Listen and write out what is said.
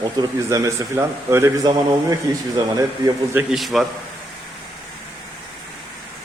Oturup izlemesi falan. Öyle bir zaman olmuyor ki hiçbir zaman. Hep bir yapılacak iş var.